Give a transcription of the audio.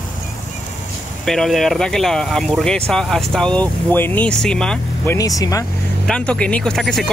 Pero de verdad que la hamburguesa ha estado buenísima, buenísima. Tanto que Nico está que se come.